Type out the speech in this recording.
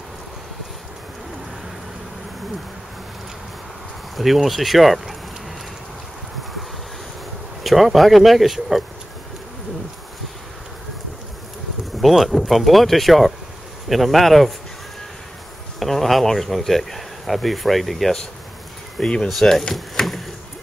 But he wants it sharp. Sharp? I can make it sharp. Blunt. From blunt to sharp. In a matter of, I don't know how long it's going to take. I'd be afraid to guess, to even say.